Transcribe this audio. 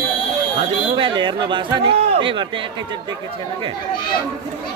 हजुर मोबाइल हेर्नु भएको छ नि, त्यही भएर त्यहाँ एकैचोटि देखेको छैन क्या।